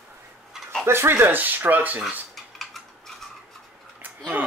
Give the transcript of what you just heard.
Let's read the instructions.